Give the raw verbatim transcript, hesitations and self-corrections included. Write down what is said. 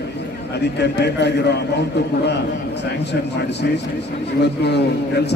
ಅದಕ್ಕೆ ಬೇಕಾಗಿರೋ ಅಮೌಂಟು ಕೂಡ ಸ್ಯಾಂಕ್ಷನ್ ಮಾಡಿಸಿ ಇವತ್ತು ಕೆಲಸ.